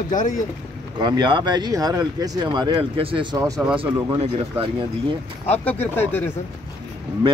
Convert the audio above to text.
जा रही है? कामयाब है जी, हर हल्के से, हमारे हल्के से 100-125 लोगों ने गिरफ्तारियां दी हैं। आप कब गिरफ्तारी दे रहे हैं सर? मैं।